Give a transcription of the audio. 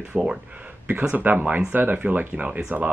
Forward. Because of that mindset, I feel like, you know, it's a lot.